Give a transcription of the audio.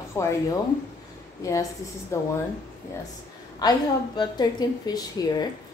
Aquarium. Yes, this is the one. Yes, I have 13 fish here.